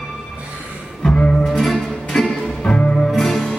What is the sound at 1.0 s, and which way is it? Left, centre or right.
Music, left.